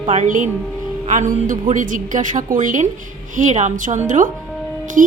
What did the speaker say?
পারলেন। আনন্দ ভরে জিজ্ঞাসা করলেন, হে রামচন্দ্র, কি